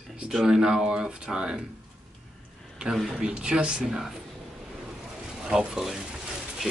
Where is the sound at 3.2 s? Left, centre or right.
Centre.